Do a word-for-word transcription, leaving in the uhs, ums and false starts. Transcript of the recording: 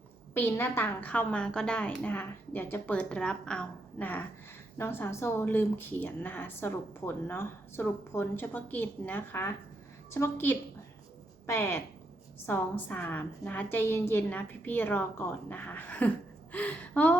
ปีนหน้าต่างเข้ามาก็ได้นะคะ เดี๋ยวจะเปิดรับเอานะคะ น้องสาวโซลืมเขียนนะคะ สรุปผลเนาะสรุปผลเฉพาะกิจนะคะ เฉพาะกิจ แปด สอง สาม นะคะใจเย็นๆนะพี่ๆรอก่อนนะคะ โอ้